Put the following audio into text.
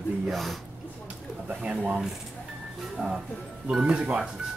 The hand-wound little music boxes.